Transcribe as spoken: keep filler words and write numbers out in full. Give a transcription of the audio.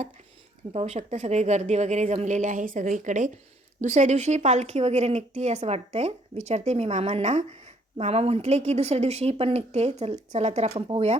तुम्ही पाहू शकता, सगळी गर्दी वगैरे जमलेली आहे सगळीकडे. दुसऱ्या दिवशी पालखी वगैरे निघते असं वाटतंय. विचारते मी मामांना. मामा म्हटले की दुसऱ्या दिवशीही पण निघते. चल चला तर आपण पाहूया.